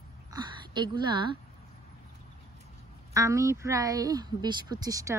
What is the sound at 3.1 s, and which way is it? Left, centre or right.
Speech, centre.